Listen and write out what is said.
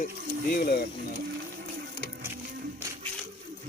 தீவில் கட்டினாலும்.